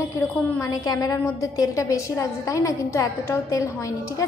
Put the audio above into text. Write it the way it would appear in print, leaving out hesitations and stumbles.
কীরকম মানে ক্যামেরার মধ্যে তেলটা বেশি লাগছে তাই না, কিন্তু এতটাও তেল হয়নি, ঠিক আছে।